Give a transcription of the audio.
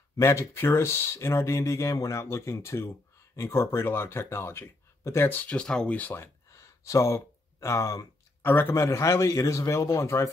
Magic purists in our D&D game. We're not looking to incorporate a lot of technology, but that's just how we slant. So I recommend it highly. It is available on